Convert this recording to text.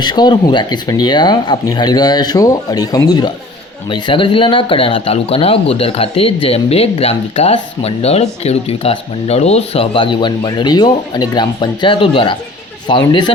નમસ્કાર, હું રાકેશ પંડ્યા, આપ નિહાળી રહ્યા છો અડીખમ ગુજરાત. મહીસાગર જિલ્લાના કડાણા તાલુકાના ગોદર ખાતે જય અંબે ગ્રામ વિકાસ મંડળ, ખેડૂત વિકાસ મંડળો, સહભાગી વન મંડળીઓ અને ગ્રામ પંચાયતો દ્વારા ફાઉન્ડેશન.